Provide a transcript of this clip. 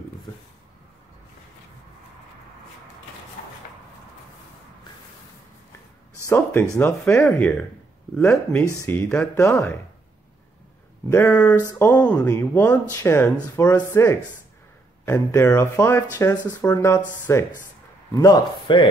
Something's not fair here. Let me see that die. There's only one chance for a 6, and there are 5 chances for not 6. Not fair.